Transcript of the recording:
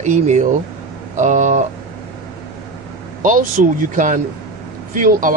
Email. Also, you can fill our